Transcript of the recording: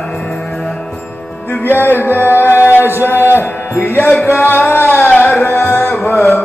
Divya Desha Priyakara.